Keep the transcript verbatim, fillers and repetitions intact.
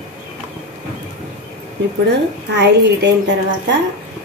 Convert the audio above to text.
ఇప్పుడు oil heat అయిన తర్వాత.